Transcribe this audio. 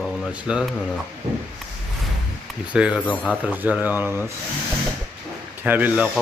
Obunachilar, mana gipsokarton qatirish jarayonimiz. Kabellar.